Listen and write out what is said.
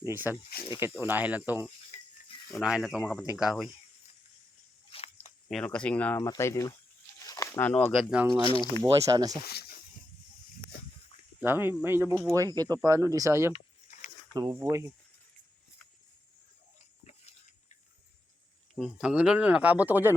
Lisan. Ikit unahin na tong mga kamunting kahoy. Meron kasing namatay din. Na ano agad ng ano, buhay sana siya. Dami, may nabubuhay kahit pa paano, di sayang. Nabubuhay. Hanggang doon, nakaabot ako dyan.